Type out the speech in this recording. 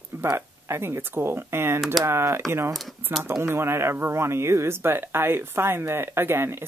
But I think it's cool, and you know, it's not the only one I'd ever want to use, but I find that, again,